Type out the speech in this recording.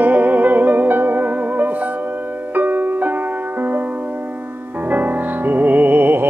So.